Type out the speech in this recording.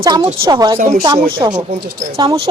চামচ সহ, একদম চামচ সহ। 150 টাকা। চামচ।